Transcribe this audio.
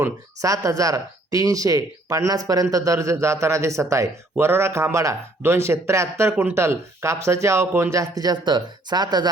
7350पर्यंत दर जाताना दिसत आहे. वरोरा खांबाडा 273 क्विंटल कापसाची आवक होऊन जास्तीत जास्त 7,000.